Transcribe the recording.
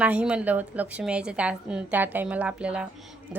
नाही म्हणलं होतं लक्ष्मी यायच्या त्या त्या टायमाला आपल्याला.